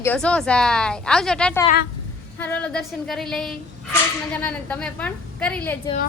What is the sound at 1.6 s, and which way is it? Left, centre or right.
Speech, left.